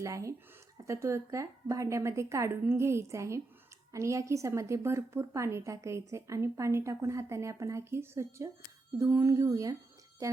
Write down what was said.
आहे. आता तो एका भांड्यामध्ये काढून घ्यायचा आहे आणि या खिसामध्ये भरपूर पाणी टाकायचं आहे आणि पाणी टाकून हाताने आपण हा खीस स्वच्छ धुवून घेऊया.